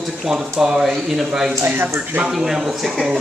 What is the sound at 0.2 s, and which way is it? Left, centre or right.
Speech, centre.